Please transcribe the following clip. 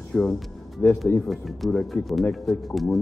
Desta infraestrutura que conecta e comunica.